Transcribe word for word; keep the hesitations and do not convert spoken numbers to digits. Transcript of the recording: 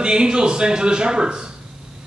The angels saying to the shepherds?